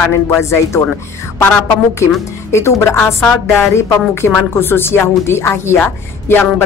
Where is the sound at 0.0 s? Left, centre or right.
Left.